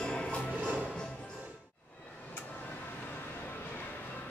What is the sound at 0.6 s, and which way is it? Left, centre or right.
Music, right.